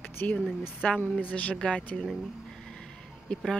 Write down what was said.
Активными, самыми зажигательными. И прошу.